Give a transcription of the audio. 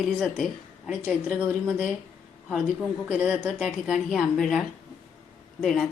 केली जाते आणि चैत्रगौरीमध्ये हळदी कुंकू केलं जातं, त्या ठिकाणी ही आंबेडाळ देण्यात.